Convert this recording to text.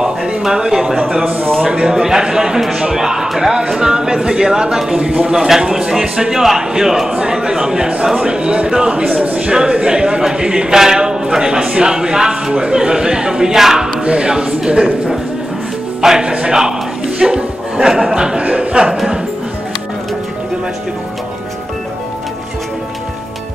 Tady malujeme. Máme co dělat, tak musí něco dělat, jo. Myslím si, že Ředitel, tak asi já. Pane předseda. Jdeme ještě do.